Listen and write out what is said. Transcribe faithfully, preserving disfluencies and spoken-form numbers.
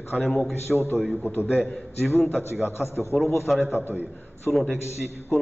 金儲けしようということで、自分たちがかつて滅ぼされたというその歴史、この。